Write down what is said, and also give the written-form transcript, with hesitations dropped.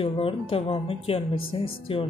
Videoların devamı gelmesini istiyorsanız.